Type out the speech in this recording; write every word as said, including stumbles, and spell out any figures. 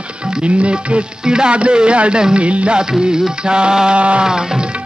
നിന്നെ കെട്ടിടാതെ അടങ്ങില്ല തീർച്ച.